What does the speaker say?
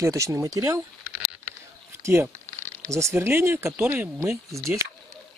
Клеточный материал в те засверления, которые мы здесь.